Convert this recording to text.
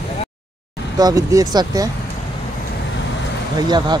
तो अभी देख सकते हैं भैया।